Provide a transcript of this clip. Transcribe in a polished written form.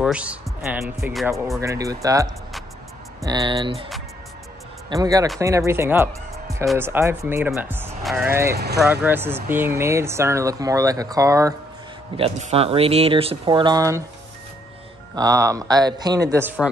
Source and figure out what we're gonna do with that. And we gotta clean everything up because I've made a mess. All right, progress is being made. It's starting to look more like a car. We got the front radiator support on. I painted this front